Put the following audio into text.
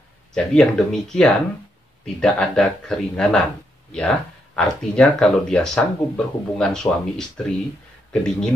Jadi yang demikian tidak ada keringanan, ya. Artinya kalau dia sanggup berhubungan suami istri, kedinginan.